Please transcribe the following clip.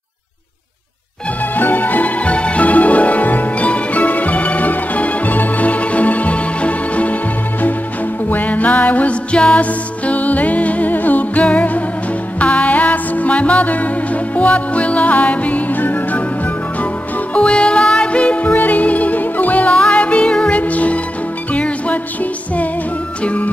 When I was just a little girl, I asked my mother, what will I be? Will I be pretty? Will I be rich? Here's what she said to me.